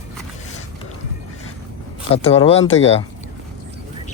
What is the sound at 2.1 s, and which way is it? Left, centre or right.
Speech, centre.